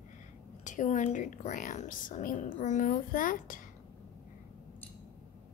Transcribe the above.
200 grams. Let me remove that.